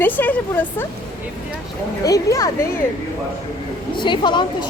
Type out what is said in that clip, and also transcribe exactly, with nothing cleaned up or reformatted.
Ne şehri burası? Evliya. Evliya değil. Şey falan taşıyor.